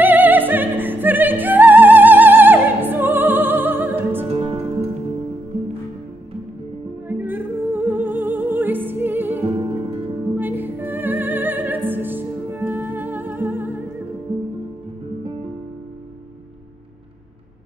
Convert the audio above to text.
Vergehen sollt. Meine Ruhe ist hin, mein Herz ist schwer.